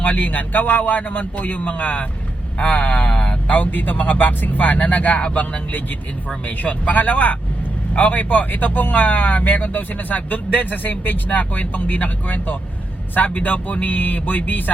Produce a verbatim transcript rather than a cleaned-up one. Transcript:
Kasinungalingan, kawawa naman po yung mga ah, tawag dito, mga boxing fan na nag-aabang ng legit information. Pangalawa, okay po, ito pong ah, meron daw sinasabi doon din sa same page na kwentong di nakikwento. Sabi daw po ni Boy Bisa.